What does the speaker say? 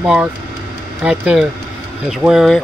Mark right there is where it